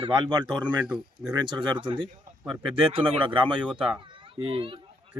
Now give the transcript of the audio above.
Volleyball tournament నిర్వహించడం జరుగుతుంది. మరి పెద్ద ఎత్తున కూడా గ్రామ యువత ఈ